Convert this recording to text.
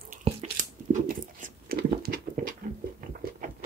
(no speech)